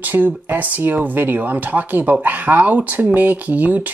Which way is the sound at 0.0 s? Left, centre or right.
Right.